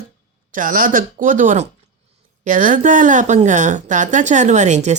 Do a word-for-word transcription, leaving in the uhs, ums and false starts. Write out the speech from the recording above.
చాలా తక్కువ దూరం. యథాలాపంగా తాతాచార్యుల వారు ఏం చేస్తారు?